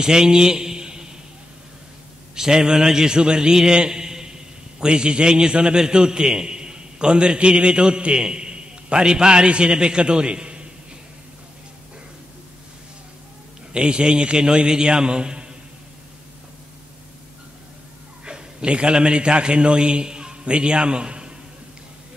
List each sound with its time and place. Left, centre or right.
0.0 s a sound: centre
2.3 s a man's voice: centre
13.7 s a man's voice: right
18.2 s a man's voice: right